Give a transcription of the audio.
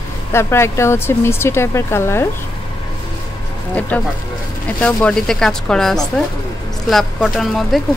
তারপর একটা হচ্ছে মিষ্টি টাইপের কালার, এটাও বডিতে কাজ করা আছে, স্ল্যাব কটন মধ্যে, খুব।